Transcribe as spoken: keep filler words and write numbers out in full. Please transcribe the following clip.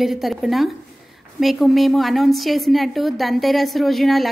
తరపున మీకు మేము అనౌన్స్ చేసినట్టు ధన్తేరస్ రోజున.